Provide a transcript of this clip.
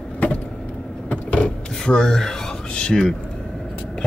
For, shoot,